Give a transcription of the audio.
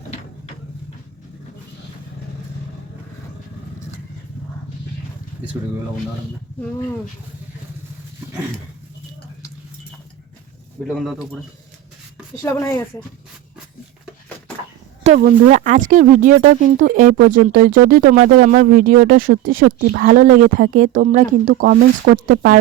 বিস্কুটগুলো লবণ দেওয়া লাগবে। বিট লবণ দাও তো উপরে। বেশি লবণ হয়ে গেছে। তো বন্ধুরা, আজকের ভিডিওটা কিন্তু এই পর্যন্তই। যদি তোমাদের আমার ভিডিওটা সত্যি সত্যি ভালো লেগে থাকে, তোমরা কিন্তু কমেন্টস করতে পারো।